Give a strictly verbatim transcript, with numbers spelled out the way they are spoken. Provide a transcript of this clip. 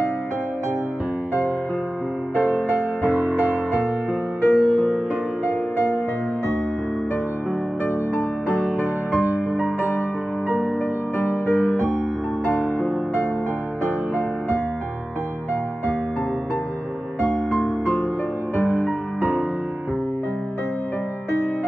(no speech)